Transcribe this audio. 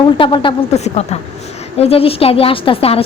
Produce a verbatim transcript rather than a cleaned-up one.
উল্টা পাল্টা বলতেছি কথা। এই যে রিক্সা দিয়ে আসতেছে আর।